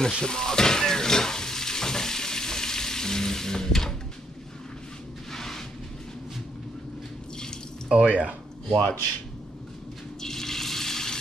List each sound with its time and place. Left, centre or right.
0.2 s stir: centre
5.3 s a sound: centre
7.9 s speech: right
8.6 s speech: centre
10.2 s toilet flush: centre